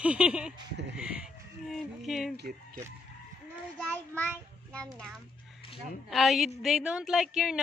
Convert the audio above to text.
Cute, cute. Cute, cute. No, like my num num. They don't like your.